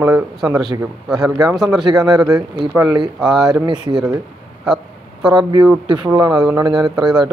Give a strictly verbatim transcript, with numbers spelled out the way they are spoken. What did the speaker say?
നമ്മൾ സന്ദർശിക്കും. പഹൽഗാം സന്ദർശിക്കാൻ നേരത്ത് ഈ പള്ളി ആരും മിസ് ചെയ്യരുത്. അത്ര ബ്യൂട്ടിഫുള്ളാണ്. അതുകൊണ്ടാണ് ഞാൻ ഇത്ര ഇതായിട്ട്.